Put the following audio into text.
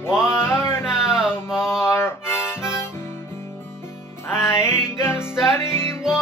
War no more. I ain't gonna study war.